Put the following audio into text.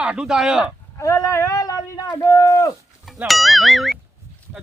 આઢું થાય. એલા એ લાલી ના આડો. એટલે ઓને.